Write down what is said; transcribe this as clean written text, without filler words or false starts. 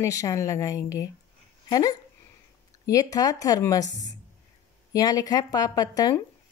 निशान लगाएंगे, है ना। ये था थर्मस। यहाँ लिखा है पा पतंग।